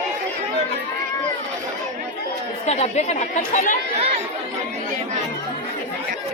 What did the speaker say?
इसका डब्बे का ढक्कन खोलो।